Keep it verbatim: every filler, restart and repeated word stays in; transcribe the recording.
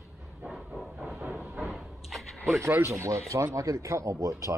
Well, it grows on work time. I get it cut on work time.